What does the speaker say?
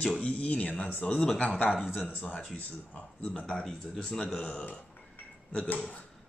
1911年那时候，日本刚好大地震的时候他去世啊。日本大地震就是那个。